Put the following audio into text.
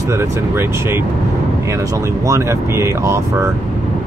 That it's in great shape, and there's only one FBA offer.